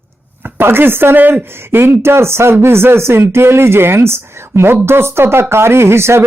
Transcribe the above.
পাকিস্তানের inter services intelligence মধ্যস্থতাকারী হিসাবে।